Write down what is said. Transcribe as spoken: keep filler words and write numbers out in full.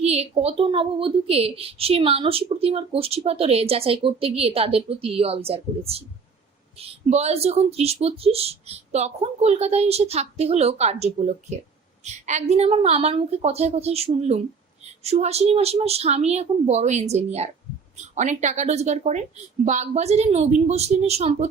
গিয়ে কত নববধূকে সেই মানসী প্রতিমার কোষ্ঠী পাথরে যাচাই করতে গিয়ে তাদের প্রতি অবিচার করেছি। বয়স যখন ত্রিশ বত্রিশ, তখন কলকাতায় এসে থাকতে হলো কার্যোপলক্ষে। একদিন আমার মামার মুখে কথায় কথায় শুনলুম, সুহাসিনী মাসিমার স্বামী এখন বড় ইঞ্জিনিয়ার, অনেক টাকা রোজগার করেন, বাগবাজারে নবীন বোসলেনের সম্প্রতি।